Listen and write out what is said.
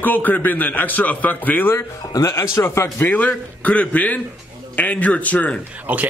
Could have been an extra effect Veiler, and that extra effect Veiler could have been end your turn. Okay,